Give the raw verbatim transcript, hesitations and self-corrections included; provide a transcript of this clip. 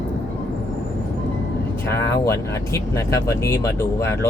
เช้าวันอาทิตย์นะครับ วันนี้มาดูว่ารถ